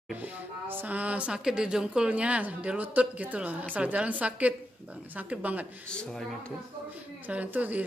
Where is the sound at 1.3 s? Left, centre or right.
Centre; by 5.7 s right.